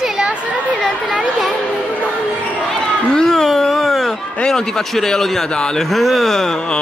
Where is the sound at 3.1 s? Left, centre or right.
Centre.